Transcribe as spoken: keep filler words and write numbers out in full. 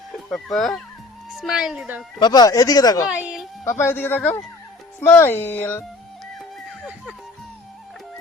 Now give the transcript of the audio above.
পাপা। Smile দি দাও। পাপা, এদিকে দেখো। স্মাইল। পাপা, এদিকে দেখো, স্মাইল।